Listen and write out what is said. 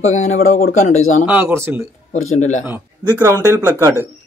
ഇപ്പൊ എങ്ങനെ ഇവിടെ കൊടുക്കാനുണ്ടോ ഈ സാധനം? ആ, കുറച്ചുണ്ട്. കുറച്ചുണ്ടല്ലേ? ഇത് crown tile placard.